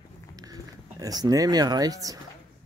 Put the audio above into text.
Es nee, mir reicht's.